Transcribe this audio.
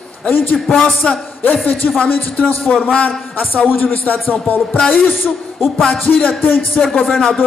A gente possa efetivamente transformar a saúde no estado de São Paulo. Para isso, o Padilha tem que ser governador.